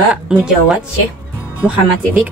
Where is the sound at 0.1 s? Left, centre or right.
Centre.